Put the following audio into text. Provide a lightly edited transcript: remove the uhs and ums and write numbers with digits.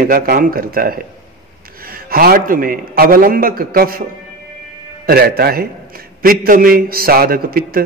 का काम करता है। हार्ट में अवलंबक कफ रहता है, पित्त में साधक पित्त।